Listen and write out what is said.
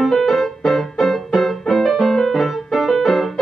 (no speech)